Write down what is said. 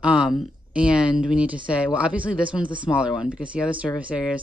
And we need to say, well, obviously this one's the smaller one because see how the surface area is